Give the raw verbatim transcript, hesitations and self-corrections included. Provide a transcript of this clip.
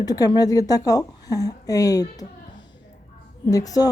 একটু ক্যামেরার দিকে তাকাও। হ্যাঁ, এই তো দেখছো।